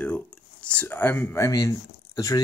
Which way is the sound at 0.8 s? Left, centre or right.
Left.